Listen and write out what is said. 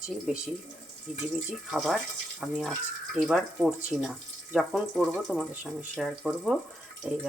বেশি হিজিবিজি খাবার আমি আজ এবার করছি না, যখন করব তোমাদের সঙ্গে শেয়ার করব। এই।